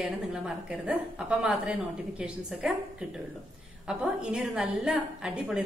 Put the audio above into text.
ചെയ്യാനും നിങ്ങൾ മറക്കരുത്. അപ്പം മാത്രമേ നോട്ടിഫിക്കേഷൻസ് ഒക്കെ കിട്ടുള്ളൂ. അപ്പോൾ ഇനിയൊരു നല്ല അടിപൊളി.